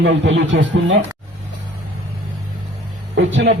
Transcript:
తెలియచేస్తున్నా. వచ్చిన.